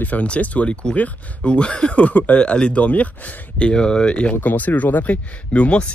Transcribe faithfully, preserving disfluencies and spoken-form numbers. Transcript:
Faire une sieste ou aller courir ou aller dormir et, euh, et recommencer le jour d'après. Mais au moins,